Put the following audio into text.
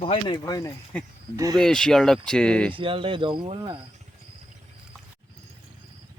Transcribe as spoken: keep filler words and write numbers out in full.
ভয় নাই, ভয় নাই। দূরে শিয়াল ডাকছে। শিয়ালটাকে জঙ্গল না।